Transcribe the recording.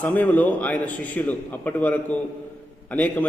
సమయంలో ఆయన శిష్యులు అప్పటి వరకు అనేక.